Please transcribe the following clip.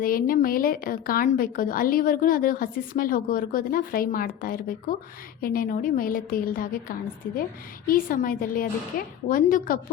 ಎಣ್ಣೆ ಮೇಲೆ ಕಾಣಬೇಕು ಅದು, ಅಲ್ಲಿವರೆಗೂ ಅದು ಹಸಿ ಸ್ಮೆಲ್ ಹೋಗೋವರೆಗೂ ಅದನ್ನು ಫ್ರೈ ಮಾಡ್ತಾ ಇರಬೇಕು. ಎಣ್ಣೆ ನೋಡಿ ಮೇಲೆ ತೇಲ್ದ ಹಾಗೆ ಕಾಣಿಸ್ತಿದೆ. ಈ ಸಮಯದಲ್ಲಿ ಅದಕ್ಕೆ 1 ಕಪ್ಪು.